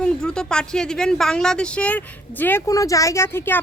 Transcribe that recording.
দ্রুত পাঠিয়ে দিবেন। বাংলাদেশের যে কোনো জায়গা থেকে।